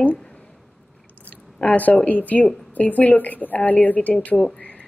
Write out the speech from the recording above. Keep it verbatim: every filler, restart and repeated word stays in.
Uh, so if you if we look a little bit into